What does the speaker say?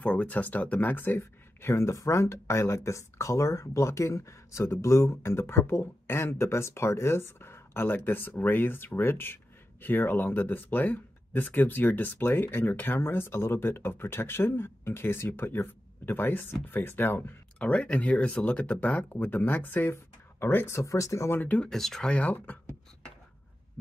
Before we test out the MagSafe, here in the front, I like this color blocking, so the blue and the purple, and the best part is I like this raised ridge here along the display. This gives your display and your cameras a little bit of protection in case you put your device face down. All right, and here is a look at the back with the MagSafe. All right, so first thing I want to do is try out